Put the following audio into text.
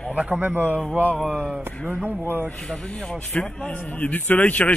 On va quand même voir le nombre qui va venir sur la place. Il y a du soleil qui.